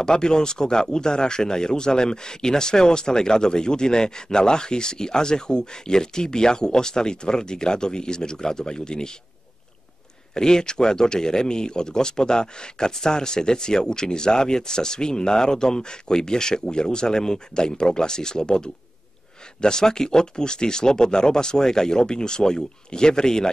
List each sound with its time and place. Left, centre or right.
0.0 s speech: centre
10.3 s speech: centre